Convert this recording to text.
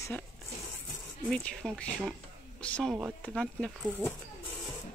Multifonction, 100 watts, 29 €.